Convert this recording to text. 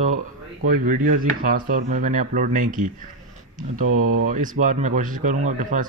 तो कोई वीडियोज़ ही ख़ास तौर में मैंने अपलोड नहीं की। तो इस बार मैं कोशिश करूँगा कि फ़र्स्ट।